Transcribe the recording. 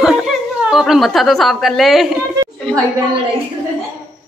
वो अपना मत्था तो साफ कर ले। भाई बहन लड़ाई कर रहे हैं।